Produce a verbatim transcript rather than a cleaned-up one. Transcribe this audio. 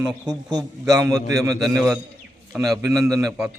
ખૂબ ખૂબ ગામ વતી અમે ધન્યવાદ અને અભિનંદનને પાત્ર.